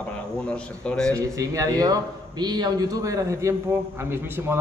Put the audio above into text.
Para algunos sectores. Sí, mira, yo vi a un youtuber hace tiempo, al mismísimo.